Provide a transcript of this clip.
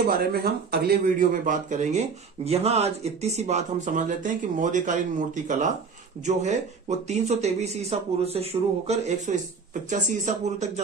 बारे में हम अगले वीडियो में बात करेंगे। यहां आज इतनी सी बात हम समझ लेते हैं कि मौर्यकालीन मूर्ति कला जो है वो 323 ईसा पूर्व से शुरू होकर 185 ईसा पूर्व तक।